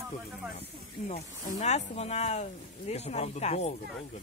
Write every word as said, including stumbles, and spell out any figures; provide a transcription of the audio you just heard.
Тоже не м'ясо. Ну, у нас вона лише на Правда, лікарство. Долго, долго.